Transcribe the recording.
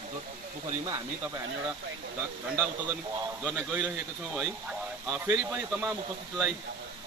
पोखरीमा हामी एउटा झन्डा उत्तोलन गर्न गइरहेको छौँ है। फेरि पनि तमाम उपस्थितिलाई।